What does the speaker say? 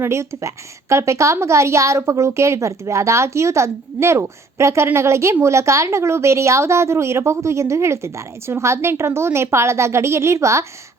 ನಡೆಯುತ್ತಿವೆ. ಕಳಪೆ ಕಾಮಗಾರಿಯ ಆರೋಪಗಳು ಕೇಳಿಬರುತ್ತಿವೆ. ಆದಾಗ್ಯೂ ತಜ್ಞರು ಪ್ರಕರಣಗಳಿಗೆ ಮೂಲ ಕಾರಣಗಳು ಬೇರೆ ಯಾವುದಾದರೂ ಇರಬಹುದು ಎಂದು ಹೇಳುತ್ತಿದ್ದಾರೆ. ಜೂನ್ 18ರಂದು ನೇಪಾಳದ ಗಡಿಯಲ್ಲಿರುವ